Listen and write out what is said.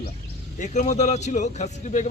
একরামুদ্দৌলা ছিল খাসরি বেগম।